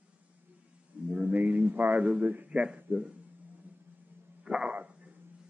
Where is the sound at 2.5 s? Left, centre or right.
Right.